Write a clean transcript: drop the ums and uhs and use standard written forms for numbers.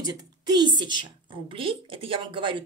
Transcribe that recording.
Будет 1000 рублей, это я вам говорю.